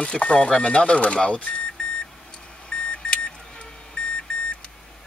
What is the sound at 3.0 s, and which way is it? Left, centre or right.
Beep, left.